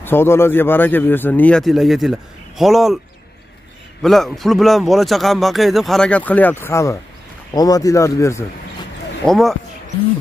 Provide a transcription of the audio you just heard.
Savdolaringizga baraka bersin, niyatinglarga yetinglar. Halol bilan pul bilan bola chaqam baqay deb harakat qilyapti hamma. Omadinglarni bersin. Ammo.